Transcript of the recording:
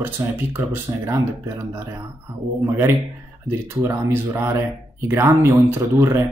Porzione piccola, porzione grande, per andare o magari addirittura a misurare i grammi o introdurre.